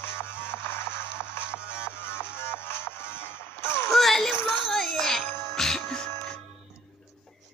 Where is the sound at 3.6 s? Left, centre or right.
Left.